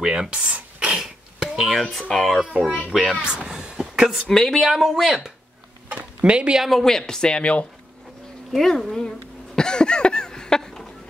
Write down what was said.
Wimps. Pants are for wimps. Because maybe I'm a wimp. Maybe I'm a wimp, Samuel. You're the wimp.